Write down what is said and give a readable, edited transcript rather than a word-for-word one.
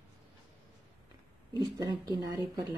इस तरह किनारे पर।